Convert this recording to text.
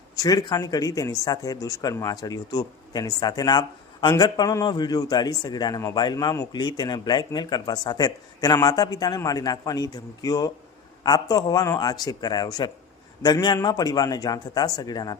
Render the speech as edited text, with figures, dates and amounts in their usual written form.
છેડખાની કરી તેની સાથે દુષ્કર્મ આચર્યું હતું. તેની સાથેના અંગતપણોનો વિડીયો ઉતારી સગીરાને મોબાઈલમાં મોકલી તેને બ્લેકમેલ કરવા સાથે તેના માતા પિતાને મારી નાખવાની ધમકીઓ આપતો હોવાનો આક્ષેપ કરાયો છે. દરમિયાનમાં પરિવારને જાણ થતાં સગીરાના